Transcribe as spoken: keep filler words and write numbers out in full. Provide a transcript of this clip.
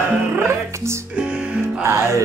Verreckt.